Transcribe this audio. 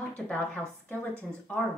Talked about how skeletons are